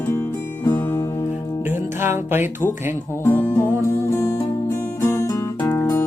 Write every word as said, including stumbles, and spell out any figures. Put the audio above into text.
เดินทางไปทุกแห่งหน